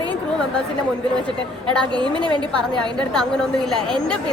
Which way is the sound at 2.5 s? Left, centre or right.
Centre.